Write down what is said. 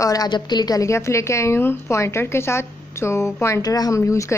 और आज आपके लिए कैलीग्राफी लेके आई हूँ पॉइंटर के साथ। सो पॉइंटर हम यूज़।